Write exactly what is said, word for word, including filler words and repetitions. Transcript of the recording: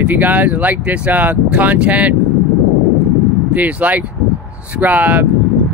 If you guys like this uh, content, please like, subscribe.